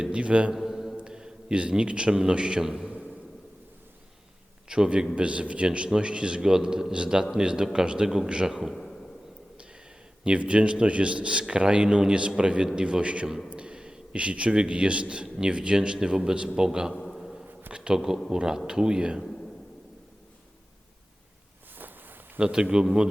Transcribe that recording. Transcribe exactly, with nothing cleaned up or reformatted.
Jest nikczemnością. Człowiek bez wdzięczności zdatny jest do każdego grzechu. Niewdzięczność jest skrajną niesprawiedliwością. Jeśli człowiek jest niewdzięczny wobec Boga, kto go uratuje? Dlatego módl.